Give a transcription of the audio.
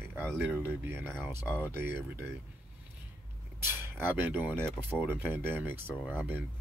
I literally be in the house all day, every day. I've been doing that before the pandemic, so I've been